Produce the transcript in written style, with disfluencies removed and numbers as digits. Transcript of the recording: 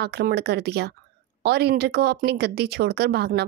आक्रमण कर दिया और इंद्र को अपनी गद्दी छोड़कर भागना।